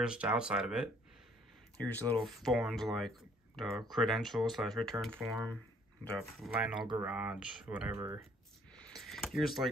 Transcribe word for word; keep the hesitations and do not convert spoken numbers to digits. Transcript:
Here's the outside of it. Here's little forms like the credential slash return form, the Lionel Garage, whatever. Here's like